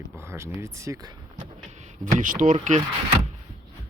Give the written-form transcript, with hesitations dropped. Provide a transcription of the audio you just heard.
Багажний відсік. Дві шторки.